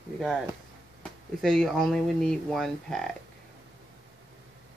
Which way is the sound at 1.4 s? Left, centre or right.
Centre.